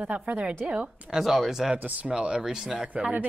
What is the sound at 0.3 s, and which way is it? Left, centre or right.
Speech, right.